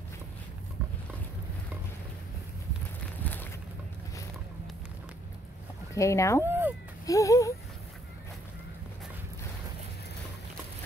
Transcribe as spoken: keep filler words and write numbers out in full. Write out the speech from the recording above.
Okay now?